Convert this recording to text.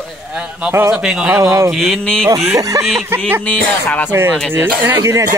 Mau pose bingung ya, mau gini, gini, gini, salah semua guys ya. Enak gini aja.